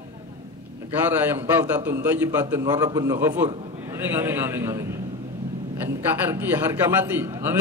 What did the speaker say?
Negara yang baldatun thayyibatun warabbun ghafur. Amin, amin, amin, amin. NKRI harga mati. Amin.